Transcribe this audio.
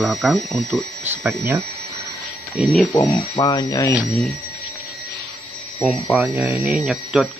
Belakang untuk speknya. Ini pompanya ini nyedot.